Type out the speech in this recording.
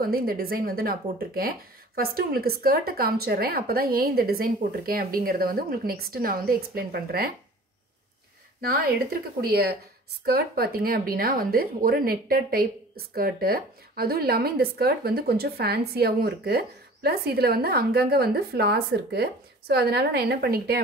வந்து இந்த டிசைன் வந்து நான் போட்டிருக்கேன். ஃபஸ்ட்டு உங்களுக்கு ஸ்கர்ட்டை காமிச்சிடுறேன், அப்போ தான் ஏன் இந்த டிசைன் போட்டிருக்கேன் அப்படிங்கிறத வந்து உங்களுக்கு நெக்ஸ்ட்டு நான் வந்து எக்ஸ்பிளைன் பண்ணுறேன். நான் எடுத்திருக்கக்கூடிய ஸ்கர்ட் பார்த்தீங்க அப்படின்னா வந்து ஒரு netted type skirt. அதுவும் இல்லாமல் இந்த ஸ்கர்ட் வந்து கொஞ்சம் ஃபேன்சியாகவும் இருக்குது. ப்ளஸ் இதில் வந்து அங்கங்கே வந்து ஃப்ளார்ஸ் இருக்குது. ஸோ அதனால் நான் என்ன பண்ணிக்கிட்டேன்.